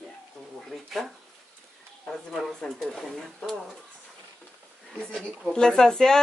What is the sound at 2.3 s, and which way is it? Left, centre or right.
Speech, centre.